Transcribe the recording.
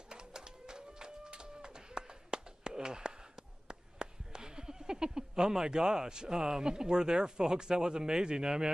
Oh my gosh, we're there, folks. That was amazing. I mean,